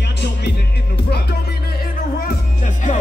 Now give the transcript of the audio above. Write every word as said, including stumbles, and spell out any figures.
I don't mean to interrupt. I don't mean to interrupt. Let's go.